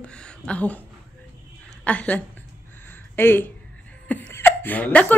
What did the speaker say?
اهو. أهلا. إيه ده؟